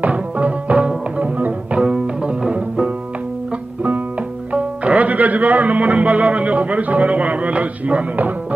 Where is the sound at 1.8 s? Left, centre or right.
Centre.